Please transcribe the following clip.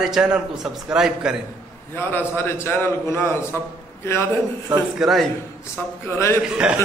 چینل کوں سبسکرائب کریں۔ یار، ساݙے چینل کوں نا سب کیا آہدن؟ سبسکرائب۔ سبسکرائب۔